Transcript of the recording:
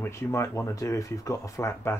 Which you might want to do if you've got a flat back.